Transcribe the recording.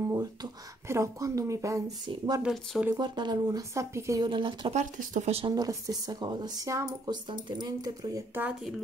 Molto, però quando mi pensi, guarda il sole, guarda la luna, sappi che io dall'altra parte sto facendo la stessa cosa. Siamo costantemente proiettati.